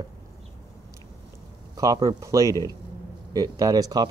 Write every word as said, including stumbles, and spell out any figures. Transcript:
Copper plated. It, that is copper.